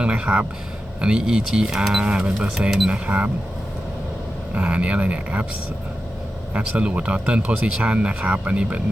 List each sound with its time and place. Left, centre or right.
0.0 s speech: right
2.6 s speech: centre
2.8 s speech: right
4.5 s speech: right
6.5 s speech: right